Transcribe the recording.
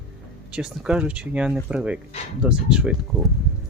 Чесно кажучи, я не привик досить швидко.